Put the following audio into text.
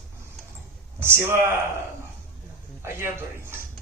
Siva Ayyadurai.